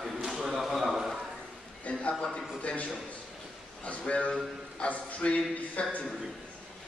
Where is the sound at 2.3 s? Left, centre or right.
Left.